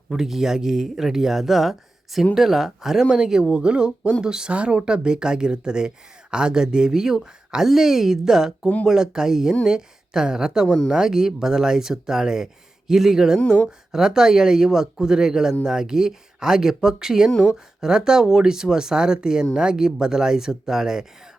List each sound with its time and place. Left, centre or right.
0.1 s speech: centre
8.6 s speech: left
8.9 s speech: centre